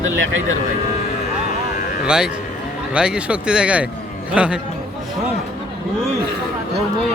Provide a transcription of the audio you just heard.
লেখাই দেন ভাই। ভাই ভাই কি শক্তি দেখায়?